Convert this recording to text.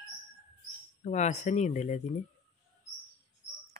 വാസനയുണ്ടല്ലേ അതിന്.